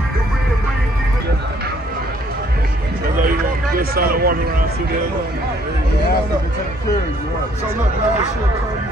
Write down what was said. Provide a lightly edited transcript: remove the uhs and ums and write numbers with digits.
That's all you want. Good solid walk around, see what the hell's going on. So look, last year,